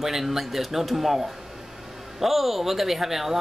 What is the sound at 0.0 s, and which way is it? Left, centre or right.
Speech, centre.